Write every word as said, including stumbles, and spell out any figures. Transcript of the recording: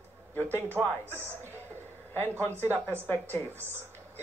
You think twice and consider perspectives.